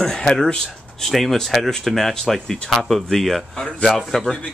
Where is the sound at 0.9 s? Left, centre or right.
Centre.